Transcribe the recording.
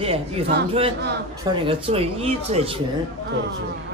玉堂春穿这个醉衣醉裙，这是。